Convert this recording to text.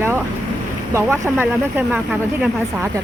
แล้ว บอกว่าทำไมเราไม่เคยมาค่ะตอนที่เรียนภาษาแต่